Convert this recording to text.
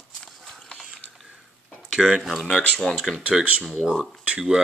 Okay, now the next one's going to take some work. 2